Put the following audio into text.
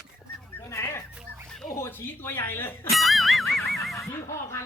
ตัวไหน โอ้โห ชี้ตัวใหญ่เลย ชี้พ่อพัน